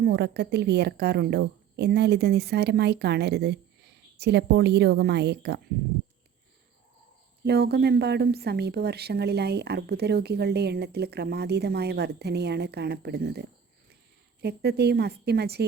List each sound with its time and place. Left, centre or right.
0.0 s a woman's voice: right
7.4 s a woman's voice: right
14.4 s a woman's voice: right